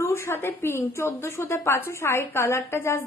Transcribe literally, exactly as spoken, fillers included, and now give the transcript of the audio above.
ব্লুর সাথে পিঙ্ক, চোদ্দশোতে পাচ্ছ। শাড়ির কালারটা জাস্ট।